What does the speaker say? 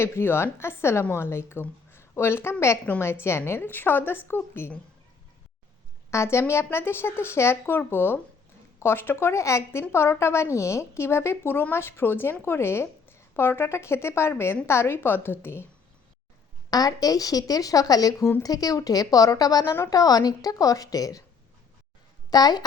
Everyone, আসসালামু আলাইকুম। Welcome back to my channel Sada's cooking. আজ আমি আপনাদের সাথে শেয়ার করব কষ্ট করে একদিন পরোটা বানিয়ে কিভাবে পুরো মাস ফ্রোজেন করে পরোটাটা খেতে পারবেন তারই পদ্ধতি। আর এই শীতের সকালে ঘুম থেকে উঠে পরোটা বানানোটা অনেকটা কষ্টের, তাই।